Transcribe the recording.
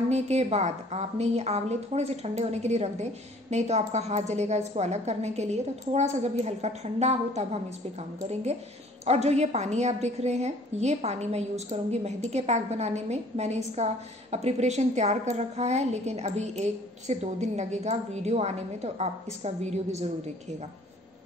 के बाद आपने ये आंवले थोड़े से ठंडे होने के लिए रख दें, नहीं तो आपका हाथ जलेगा इसको अलग करने के लिए। तो थोड़ा सा जब ये हल्का ठंडा हो तब हम इस पर काम करेंगे। और जो ये पानी आप देख रहे हैं, ये पानी मैं यूज़ करूँगी मेहंदी के पैक बनाने में। मैंने इसका प्रिपरेशन तैयार कर रखा है, लेकिन अभी 1 से 2 दिन लगेगा वीडियो आने में, तो आप इसका वीडियो भी ज़रूर देखिएगा।